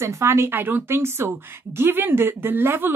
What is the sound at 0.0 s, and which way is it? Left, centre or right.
A woman's voice, right.